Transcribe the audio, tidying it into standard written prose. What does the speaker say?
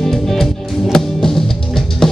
(no speech)